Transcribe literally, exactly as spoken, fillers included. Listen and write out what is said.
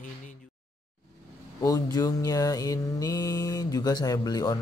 Ini ujungnya ini juga saya beli online.